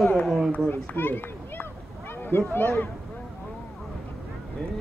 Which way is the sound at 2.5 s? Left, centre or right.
Left.